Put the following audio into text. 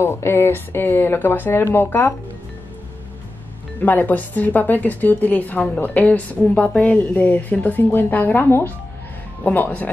Es lo que va a ser el mockup. Vale, pues este es el papel que estoy utilizando. Es un papel de 150 gramos. Como